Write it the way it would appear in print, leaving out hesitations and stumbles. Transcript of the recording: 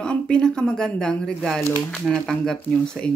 Ang pinakamagandang regalo na natanggap nyo sa inyo?